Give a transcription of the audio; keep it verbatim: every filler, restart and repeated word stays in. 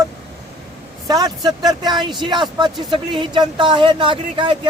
साठ सत्तर ते ऐंशी आसपासची सगळी ही जनता आहे, नागरिक आहेत.